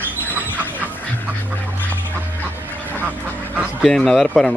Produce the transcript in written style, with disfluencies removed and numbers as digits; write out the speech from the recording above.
Así quieren nadar para